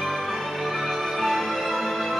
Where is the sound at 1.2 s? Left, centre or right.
Centre.